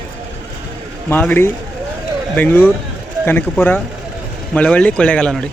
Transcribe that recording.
ಮಾಗಡಿ, ಬೆಂಗಳೂರು, ಕನಕಪುರ, ಮಳವಳ್ಳಿ, ಕೊಳ್ಳೇಗಾಲ ನೋಡಿ.